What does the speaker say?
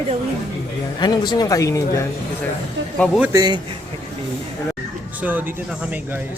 Ayan. Anong gusto niyong kainin dyan? Kasi mabuti. So, dito na kami, guys.